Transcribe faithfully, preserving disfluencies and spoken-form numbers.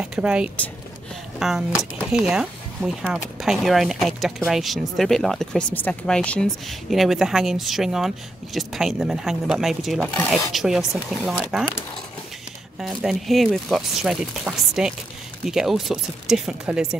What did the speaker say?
Decorate. And here we have paint your own egg decorations. They're a bit like the Christmas decorations, you know, with the hanging string on. You can just paint them and hang them up, maybe do like an egg tree or something like that. Um, then here we've got shredded plastic. You get all sorts of different colours in.